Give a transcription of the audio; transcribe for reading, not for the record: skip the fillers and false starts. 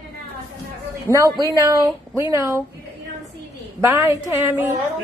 No, we know. We know. You don't see me. Bye, Tammy.